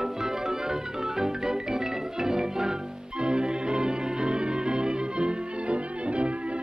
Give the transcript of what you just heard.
(no speech)